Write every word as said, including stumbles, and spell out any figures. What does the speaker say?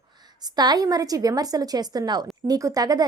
స్థాయి మరచి విమర్శలు చేస్తున్నావు, నీకు తగదని.